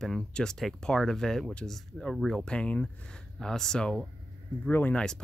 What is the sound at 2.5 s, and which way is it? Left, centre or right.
Speech, centre.